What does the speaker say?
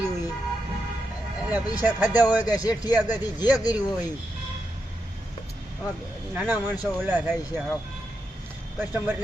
હોય, એટલે પૈસા ખાધા હોય કે શેઠી આગળથી જે કર્યું હોય, આમાં નાના માણસો ઓલા થાય છે. હાવ કસ્ટમરને.